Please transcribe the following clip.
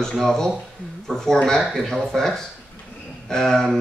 Novel for Formac in Halifax.